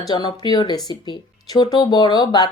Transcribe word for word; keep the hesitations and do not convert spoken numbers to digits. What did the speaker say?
জনপ্রিয় রেসিপি। ছোট বড়।